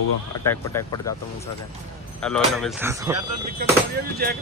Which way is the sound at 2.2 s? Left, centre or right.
Centre.